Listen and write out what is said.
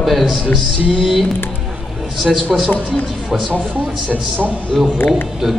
Bells de Si, 16 fois sorti, 10 fois sans faute, 700 euros de